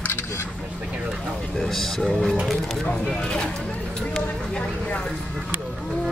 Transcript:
It's so.